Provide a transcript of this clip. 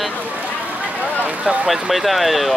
ចាប់ថ្មីថ្មីទៅ។